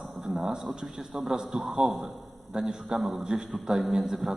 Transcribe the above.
W nas. Oczywiście jest to obraz duchowy. Nie szukamy go gdzieś tutaj między, prawda,